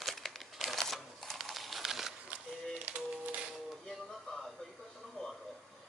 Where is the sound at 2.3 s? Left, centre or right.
Right.